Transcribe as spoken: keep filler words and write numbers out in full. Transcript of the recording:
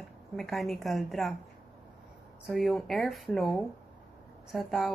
mechanical draft. So, yung airflow sa tower.